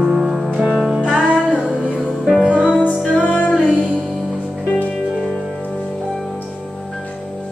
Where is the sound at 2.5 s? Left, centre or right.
Right.